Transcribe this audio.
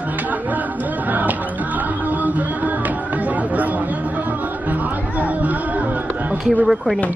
Okay, we're recording.